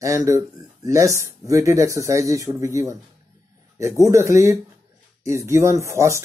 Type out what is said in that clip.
And less weighted exercises should be given. A good athlete is given.